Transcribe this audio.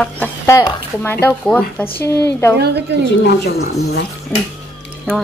Tệ của má đâu của cái chi đâu. Chứ nó cho mọi người. Ừ.